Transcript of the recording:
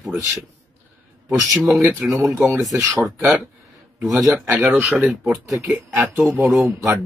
পড়েছে। পশ্চিমবঙ্গে তৃণমূল কংগ্রেসের সরকার 2011 সালের পর থেকে এত বড়।